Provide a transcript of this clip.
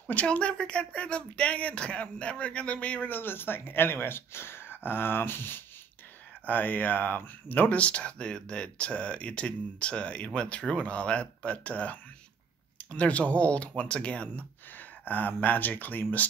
Which I'll never get rid of. Dang it. I'm never going to be rid of this thing. Anyways, I noticed that it didn't, it went through and all that, but there's a hold once again, magically,